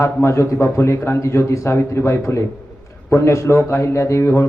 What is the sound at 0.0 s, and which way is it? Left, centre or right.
A man's voice, left.